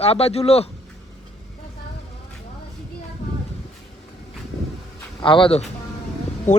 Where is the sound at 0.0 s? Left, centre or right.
Left.